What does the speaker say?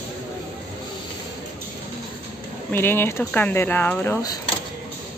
Miren estos candelabros.